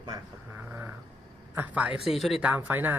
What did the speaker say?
มากครับ อ่ะฝาก FC ช่วยติดตามไฟต์หน้า